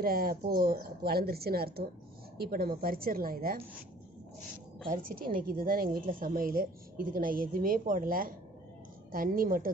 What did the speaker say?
பூ வளர்ந்துருச்சுன்னு அர்த்தம். இப்போ நம்ம பறிச்சிடலாம். இதை பறிச்சுட்டு இன்றைக்கி இதுதான் எங்கள் வீட்டில் சமையல். இதுக்கு நான் எதுவுமே போடலை, தண்ணி மட்டும்.